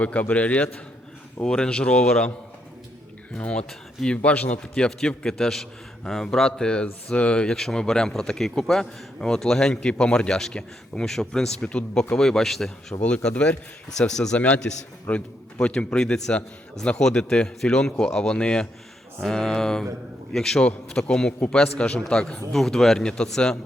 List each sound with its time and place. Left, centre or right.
0.0 s a man's voice: left
1.5 s a man's voice: centre
3.3 s a man's voice: centre
13.1 s a man's voice: centre
13.9 s a man's voice: centre
14.3 s a man's voice: left